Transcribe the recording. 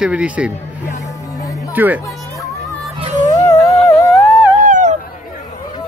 Nativity scene. Do it.